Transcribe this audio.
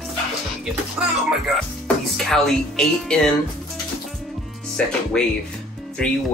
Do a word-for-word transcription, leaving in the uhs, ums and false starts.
Let me get, oh my god. These Cali eight N second wave, three.